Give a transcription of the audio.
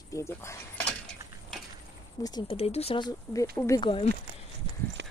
Педик. Быстренько дойду, сразу убегаем.